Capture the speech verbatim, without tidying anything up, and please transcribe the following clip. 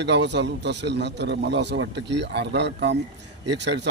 गावं चालूच असेल ना, तर मला असं वाटतं की अर्धा काम एक साईडचं.